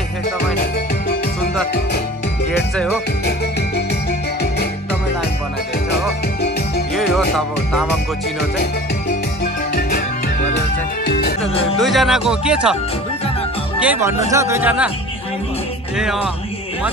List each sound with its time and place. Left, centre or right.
9.4 s music: left
11.1 s music: left
11.8 s speech: centre
13.7 s speech: centre